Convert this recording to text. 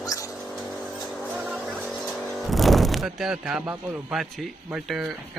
અત્યારે ધાબા પર ઊભા છીએ, બટ.